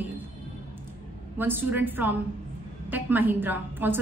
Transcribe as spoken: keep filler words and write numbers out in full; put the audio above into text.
One student from Tech Mahindra also.